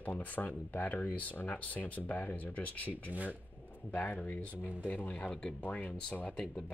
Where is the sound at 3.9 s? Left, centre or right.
Left.